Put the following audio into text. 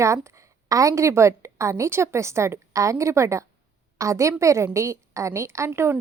Angry bird అని చెప్పేస్తాడు. Angry bird అదేం పేరండి అని అంటూ.